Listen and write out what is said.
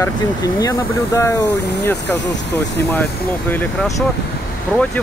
Картинки не наблюдаю, не скажу, что снимают плохо или хорошо. Против.